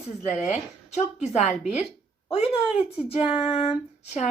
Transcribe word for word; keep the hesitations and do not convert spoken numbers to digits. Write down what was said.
Sizlere çok güzel bir oyun öğreteceğim.